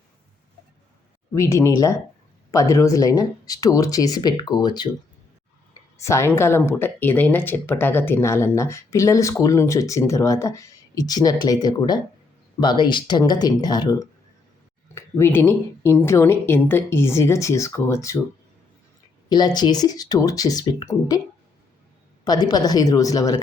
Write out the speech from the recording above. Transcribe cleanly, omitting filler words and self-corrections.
వీటిని ఇలా 10 రోజులైనా స్టోర్ చేసి పెట్టుకోవచ్చు. సాయంకాలం పూట ఏదైనా చట్పటాగా తినాలన్నా, పిల్లలు స్కూల్ నుంచి వచ్చిన తర్వాత ఇచ్చినట్లయితే కూడా బాగా ఇష్టంగా తింటారు. వీటిని ఇంట్లోనే ఎంత ఈజీగా చేసుకోవచ్చు. ఇలా చేసి స్టోర్ చేసి పెట్టుకుంటే 10-15 రోజుల వరకు.